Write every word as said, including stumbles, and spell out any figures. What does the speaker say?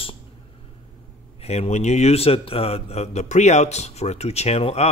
And when you use it, uh, uh, the pre-outs for a two-channel out,